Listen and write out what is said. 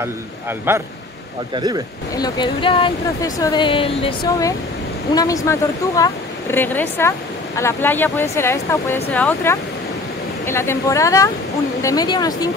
Al mar, al Caribe. En lo que dura el proceso del desove, una misma tortuga regresa a la playa, puede ser a esta o puede ser a otra. En la temporada, de media unas 5.